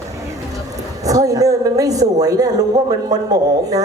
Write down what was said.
สร้อยเนินมันไม่สวยนะลุงว่ามันหมองนะ